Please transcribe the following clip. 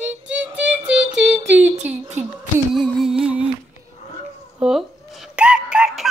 Huh?